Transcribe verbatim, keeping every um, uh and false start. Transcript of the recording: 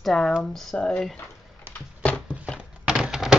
Down, so.